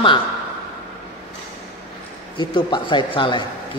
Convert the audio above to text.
Itu Pak Said Saleh.